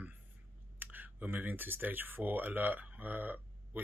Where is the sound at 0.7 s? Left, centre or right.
Right.